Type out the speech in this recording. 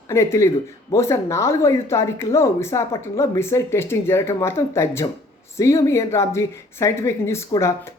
అనేది తెలియదు. బహుశా 4, 5 తారీఖుల్లో విశాఖపట్నంలో మిసైల్ టెస్టింగ్ జరగటం మాత్రం తథ్యం. CME Ramji scientific news కూడా.